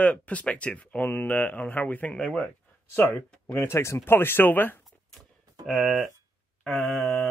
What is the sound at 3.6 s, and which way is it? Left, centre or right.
Speech, left.